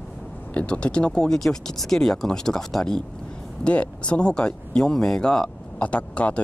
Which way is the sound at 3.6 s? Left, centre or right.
Centre.